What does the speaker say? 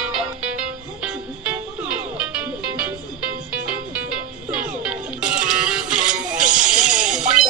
潘婷、还有维生素 E 生物素。